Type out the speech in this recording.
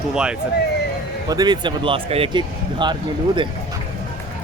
Відбувається. Подивіться, будь ласка, які гарні люди.